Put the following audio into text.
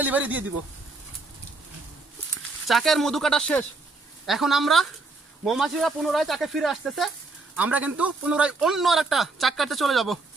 Delivery দিয়ে দিব। চাকের মধু কাটা শেষ, এখন আমরা মৌমাছিরা পুনরায় চাকে ফিরে আসতেছে, আমরা কিন্তু পুনরায় অন্য আর একটা চাক কাটতে চলে যাব।